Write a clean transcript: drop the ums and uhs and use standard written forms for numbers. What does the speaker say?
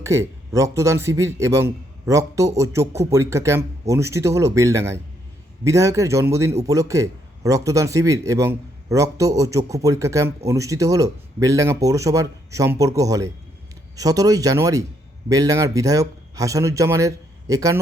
রক্তদান শিবির এবং রক্ত ও চক্ষু পরীক্ষা ক্যাম্প অনুষ্ঠিত হল বেলডাঙ্গায়। বিধায়কের জন্মদিন উপলক্ষে রক্তদান শিবির এবং রক্ত ও চক্ষু পরীক্ষা ক্যাম্প অনুষ্ঠিত হল বেলডাঙ্গা পৌরসভার সম্পর্ক হলে। 17ই জানুয়ারি বেলডাঙ্গার বিধায়ক হাসানুজ্জামানের 51।